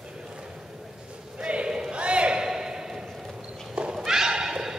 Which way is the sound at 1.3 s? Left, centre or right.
Right.